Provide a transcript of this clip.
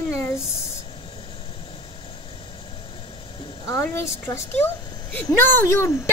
Is always trust you? No, you.